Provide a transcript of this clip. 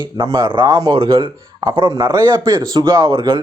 நம்ம ராம் அவர்கள், அப்புறம் நிறைய பேர், சுகா அவர்கள்.